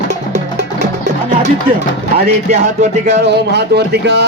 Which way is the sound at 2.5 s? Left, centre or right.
Right.